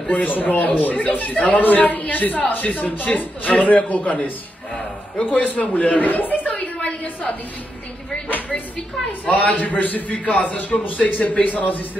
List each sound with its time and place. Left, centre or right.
0.1 s a woman's voice: left
5.2 s a woman's voice: left
9.2 s a woman's voice: left